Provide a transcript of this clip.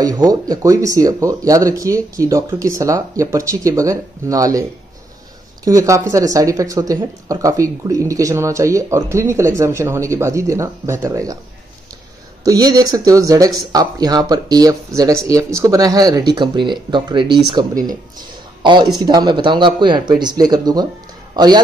हो या कोई भी सिरप हो, याद रखिए कि डॉक्टर की सलाह या पर्ची के बगैर ना लें, क्योंकि काफ़ी सारे साइड इफेक्ट्स होते हैं और काफ़ी गुड इंडिकेशन होना चाहिए और क्लिनिकल एग्जामिनेशन होने के बाद ही देना बेहतर रहेगा। तो ये देख सकते हो ZX, आप यहाँ पर AF, ZX AF, इसको बनाया है रेड्डी कंपनी ने, डॉक्टर रेड्डीज कंपनी ने, और इसकी दाम मैं बताऊंगा आपको, यहाँ पे डिस्प्ले कर दूंगा। और याद